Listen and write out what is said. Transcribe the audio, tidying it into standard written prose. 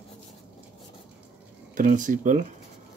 Principal.